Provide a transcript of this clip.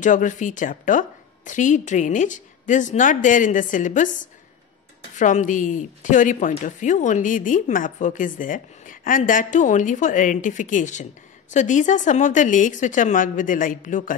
Geography chapter 3, drainage. This is not there in the syllabus from the theory point of view, only the mapwork is there, and that too only for identification. So these are some of the lakes which are marked with the light blue color.